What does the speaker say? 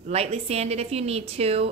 Lightly sand it if you need to.